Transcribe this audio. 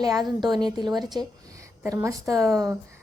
अजून दोन येतील वरचे. तर मस्त.